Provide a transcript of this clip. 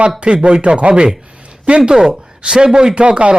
পাক্ষিক বৈঠক হবে, কিন্তু সে বৈঠক আর